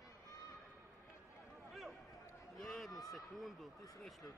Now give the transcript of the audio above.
Jednu sekundu, ti si reći.